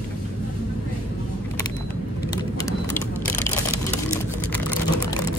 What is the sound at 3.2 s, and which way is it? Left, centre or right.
Crushing, centre.